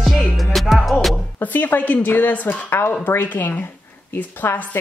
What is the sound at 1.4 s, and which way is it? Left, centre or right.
Speech, left.